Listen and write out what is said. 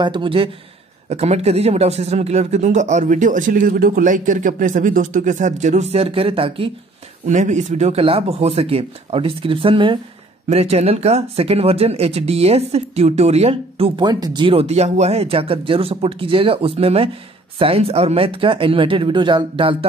है तो मुझे कमेंट कर दीजिए, मैं डाउट सेशन में क्लियर कर दूंगा। और वीडियो अच्छी लगी तो वीडियो को लाइक करके अपने सभी दोस्तों के साथ जरूर शेयर करें ताकि उन्हें भी इस वीडियो का लाभ हो सके। और डिस्क्रिप्शन में मेरे चैनल का second version HDS tutorial 2.0 दिया हुआ है, जाकर जरूर सपोर्ट कीजिएगा। उसमें मैं साइंस और मैथ का एनिमेटेड वीडियो डालता।